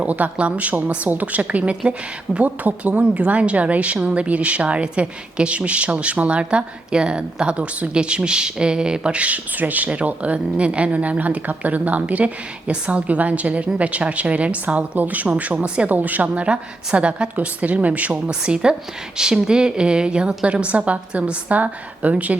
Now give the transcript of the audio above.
Odaklanmış olması oldukça kıymetli. Bu toplumun güvence arayışının da bir işareti. Geçmiş çalışmalarda, daha doğrusu geçmiş barış süreçlerinin en önemli handikaplarından biri yasal güvencelerin ve çerçevelerin sağlıklı oluşmamış olması ya da oluşanlara sadakat gösterilmemiş olmasıydı. Şimdi yanıtlarımıza baktığımızda öncelikle